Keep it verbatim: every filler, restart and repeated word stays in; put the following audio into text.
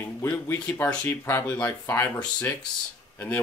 We, we keep our sheep probably like five or six, and then.